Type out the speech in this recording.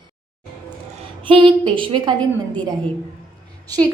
हे एक पेशवेकालीन मंदिर आहे.